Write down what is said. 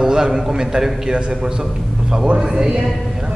Duda, algún comentario que quiera hacer por eso, por favor, señora.